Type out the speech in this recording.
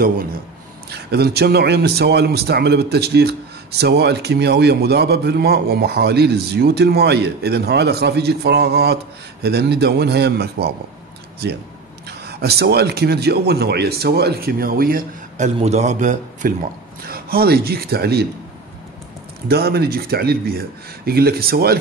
دونها. إذا كم نوعية من السوائل المستعملة بالتشليخ؟ سوائل كيميائية مذابه في الماء ومحاليل الزيوت المائية. إذا هذا خاف يجيك فراغات، إذا ندونها يمك بابا. زين، السوائل الكيميائية أول نوعية، السوائل الكيميائية المذابه في الماء. هذا يجيك تعليل، دائما يجيك تعليل بها، يقول لك السوائل.